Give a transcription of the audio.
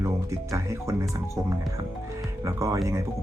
โรงจิตใจให้คนในสังคมเนี่ยครับ แล้วก็ยังไงพวกผม